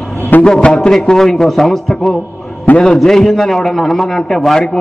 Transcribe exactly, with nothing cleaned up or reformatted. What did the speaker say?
ఇంకో పత్రికో ఇంకో సంస్థకు ఏదో జై హింద్ అని ఎవడన్నా అనుమానం అంటే వాడికో.